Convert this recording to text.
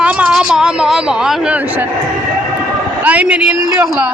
Ama arkadaşlar. Emir yeniliyor la.